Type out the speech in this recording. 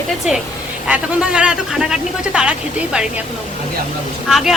খেটেছে এতক্ষণ ধরে, যারা এত খাটাখাটনি করছে তারা খেতেই পারেনি এখনো। আগে।